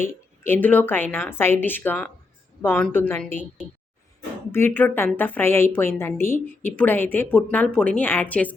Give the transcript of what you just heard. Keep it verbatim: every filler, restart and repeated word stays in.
ఎందులోకైనా side డిష్గా బాగుంటుందండి. Beetroot అంతా fry అయిపోయిందండి. ఇప్పుడైతే పుట్నాల పొడిని యాడ్ చేసుకో.